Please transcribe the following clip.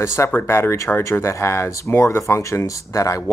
A separate battery charger that has more of the functions that I